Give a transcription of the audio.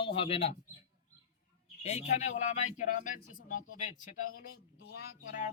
হবে না। এইখানে ওলামায়ে কেরামের কিছু মতভেদ, সেটা হলো দোয়া করার।